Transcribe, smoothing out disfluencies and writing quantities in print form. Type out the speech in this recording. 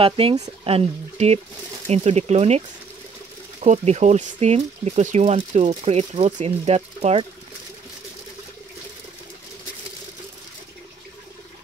Cuttings and dip into the Clonex. Cut the whole stem because you want to create roots in that part.